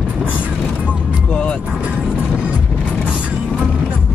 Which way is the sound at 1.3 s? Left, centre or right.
Left.